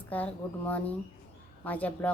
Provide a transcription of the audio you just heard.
नमस्कार, good morning. माझ्या blog.